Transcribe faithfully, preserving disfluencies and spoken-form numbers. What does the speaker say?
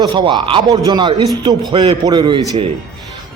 পৌরসভা আবর্জনার স্তূপ হয়ে পড়ে রয়েছে।